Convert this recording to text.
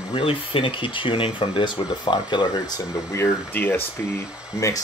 Really finicky tuning from this with the 5 kilohertz and the weird DSP mix.